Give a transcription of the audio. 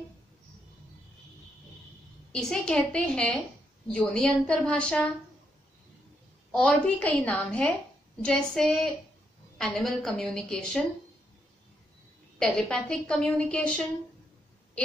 इसे कहते हैं योनि अंतर्भाषा। और भी कई नाम है, जैसे animal communication, telepathic communication.